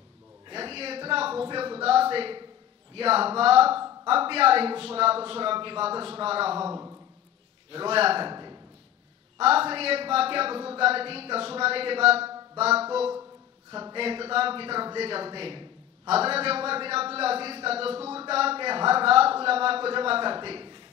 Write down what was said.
यानी ये इतना खौफ खुदा से ये अहबाब अंबिया अलैहिस्सलाम की बातें सुना रहा हूँ, रोया करते। आखिरी एक वाक़या बुजुर्गान दीन का सुनाने के बाद बात को इख्तिताम की तरफ ले चलते हैं। हजरत उमर बिन अब्दुल अजीज का दस्तूर था कि हर रात उलमा को जमा करते।